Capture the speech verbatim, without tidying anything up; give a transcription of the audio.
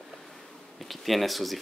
Aquí tiene sus